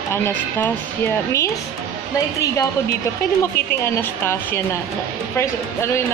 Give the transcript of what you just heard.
Anastasia. Miss, naintriga ako dito. Pwede makita yung Anastasia na. First, ano yung